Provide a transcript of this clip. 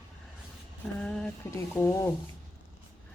그리고.